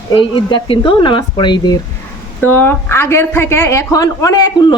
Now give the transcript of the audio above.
এই ঈদগাহ কিন্তু নামাজ পড়ে ঈদের। তো আগের থেকে এখন অনেক উন্নত।